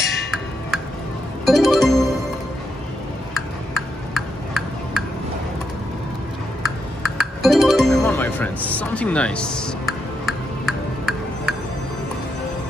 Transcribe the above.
Come on, my friends, something nice.